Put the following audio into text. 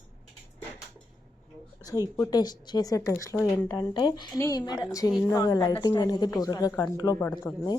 So ఇప్పుడు test చేసే టెస్ట్లో ఏంటంటే చిన్నగా లైటింగ్ అనేది టోటల్గా కంట్లో పడుతుంది.